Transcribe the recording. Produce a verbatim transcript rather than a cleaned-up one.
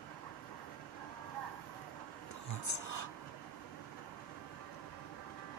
疼死了。